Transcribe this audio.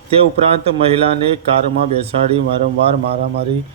તે ઉપરાંત મહિલાને કારમાં બેસાડી વારંવાર મારામારી.